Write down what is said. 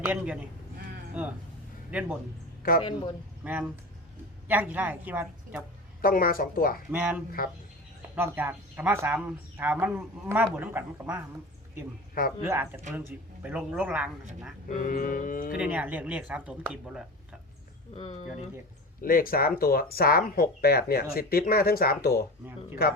เด่นอยู่นี่ เออ เด่นบน ครับ เด่นบน แม่น ย่างกี่ไร่คิดว่าจะ ต้องมาสองตัว แม่น ครับ นอกจากธรรมะสาม ถ้ามันมาบนนำกันมันก็มาเต็ม ครับ หรืออาจจะตัวหนึ่งสิไปลงลางจังซั่นนะ คือเดี๋ยวนี้เลขสามตัวมันติดหมดแล้วครับ เดี๋ยวนี้เลข เลขสามตัว 368 เนี่ย สิติดมาทั้งสามตัว แม่น ครับ